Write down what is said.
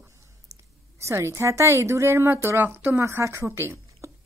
Sorry, থ্যাতা ইঁদুরের মতো রক্তমাখা ঠোঁটে।